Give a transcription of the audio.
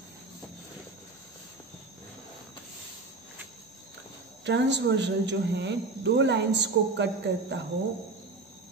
Transversal जो है दो लाइंस को कट करता हो।